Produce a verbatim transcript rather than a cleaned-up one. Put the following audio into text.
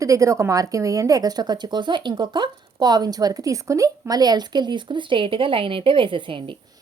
దగ్గర ఒక మార్కింగ్ వేయండి. ఎగస్ట్రా ఖర్చు కోసం ఇంకొక పావు ఇంచ్ వరకు తీసుకుని మళ్ళీ ఎల్ స్కేల్ తీసుకుని స్ట్రైట్గా లైన్ అయితే వేసేసేయండి.